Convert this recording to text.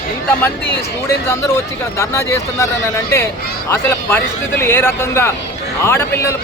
ఇంతమంది స్టూడెంట్స్ అందరూ వచ్చి ఇక్కడ ధర్నా చేస్తున్నారు అని అంటే అసలు పరిస్థితులు ఏ రకంగా ఆడపిల్లలు.